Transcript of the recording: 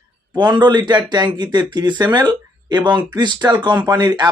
15 litre ট্যাঙ্কিতে 30 ml এবং crystal কোম্পানির।